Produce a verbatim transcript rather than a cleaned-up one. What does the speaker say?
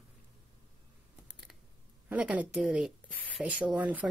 I'm not gonna do the facial one for